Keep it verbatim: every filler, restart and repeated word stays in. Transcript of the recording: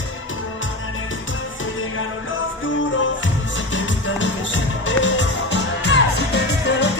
Hagan espacio, llegaron los duros. Si te gusta lo que sientes, si te gusta lo que